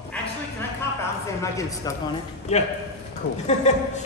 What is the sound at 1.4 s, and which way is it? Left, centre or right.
Speech, centre.